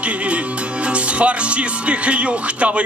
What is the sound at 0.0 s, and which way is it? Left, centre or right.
Music, right.